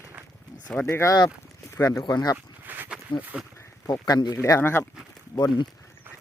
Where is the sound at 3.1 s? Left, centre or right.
Left.